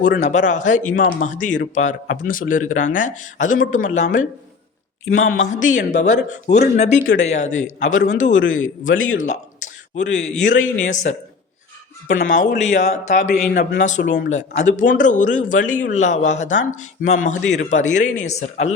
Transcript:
ஒரு நபராக இமாம் மஹ்தி இருப்பார் அப்படின்னு சொல்லியிருக்கிறாங்க. அது மட்டுமல்லாமல் இமாம் மஹ்தி என்பவர் ஒரு நபி கிடையாது, அவர் ஒரு வலியுல்லா, ஒரு இறை நேசர். இப்போ நம்ம அவுலியா தாபியின் அப்படின்லாம் சொல்லுவோம்ல, அது போன்ற ஒரு வலியுல்லாவாக தான் இமாம் மஹ்தி இருப்பார், இறைநேசர்.